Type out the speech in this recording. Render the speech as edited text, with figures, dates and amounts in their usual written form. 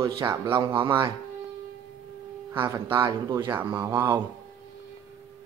Chạm long hóa mai, hai phần tai chúng tôi chạm hoa hồng.